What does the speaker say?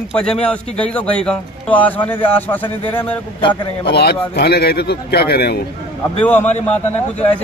पजामिया उसकी गई तो गई कहाँ? तो आश्वासन ही दे रहे हैं मेरे को, क्या करेंगे? अब आज थाने गए थे तो क्या कह रहे हैं वो? अब भी वो हमारी माता ने कुछ ऐसे।